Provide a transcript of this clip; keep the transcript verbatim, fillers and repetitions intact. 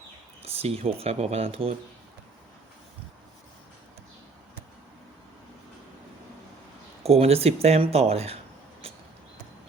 สี่หกครับขอประทานโทษ กลัวมันจะสิบแต้มต่อเลย